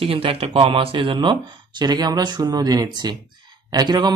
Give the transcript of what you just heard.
কিন্তু একটা কম আছে, এজন্য সেটাকে আমরা শূন্য দিয়ে নিচ্ছি। একই রকম।